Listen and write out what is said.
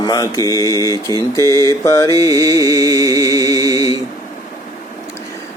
আমাকে চিনতে পারি।